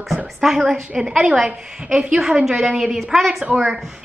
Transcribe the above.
So stylish. And anyway, if you have enjoyed any of these products or